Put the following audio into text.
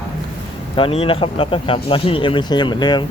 ตอนนี้นะครับเราก็กลับมาที่ MK เหมือนเดิม